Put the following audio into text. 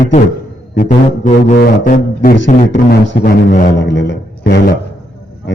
मिळतं तिथं जवळजवळ आता 150 लिटर माणसी पाणी मिळायला लागलेलं आहे प्यायला.